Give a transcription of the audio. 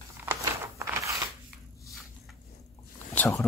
자,